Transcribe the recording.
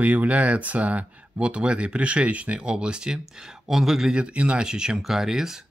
Появляется вот в этой пришеечной области. Он выглядит иначе, чем кариес.